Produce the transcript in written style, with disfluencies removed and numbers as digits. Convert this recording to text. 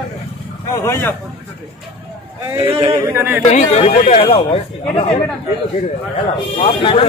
হয়ে যাবে।